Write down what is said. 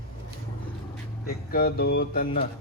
1 2 3।